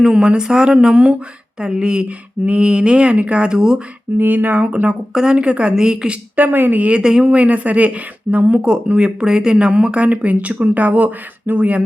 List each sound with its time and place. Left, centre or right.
0.0 s speech: centre
4.2 s speech: right
4.5 s speech: right
6.3 s speech: right
7.0 s speech: centre
7.3 s speech: right